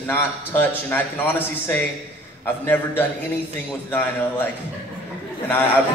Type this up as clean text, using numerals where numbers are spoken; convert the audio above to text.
Not touch, and I can honestly say I've never done anything with Dynah, like, and I